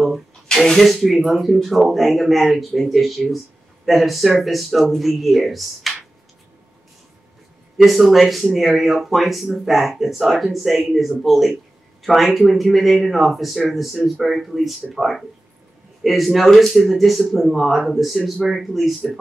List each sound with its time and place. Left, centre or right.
0.5 s speech: centre
7.7 s speech: centre